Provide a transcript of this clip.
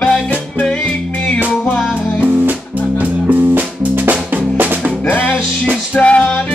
Back and make me your wife. And as she started.